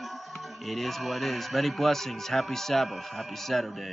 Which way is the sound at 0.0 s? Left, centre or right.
Centre.